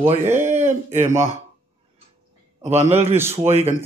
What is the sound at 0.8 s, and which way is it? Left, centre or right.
Speech, right.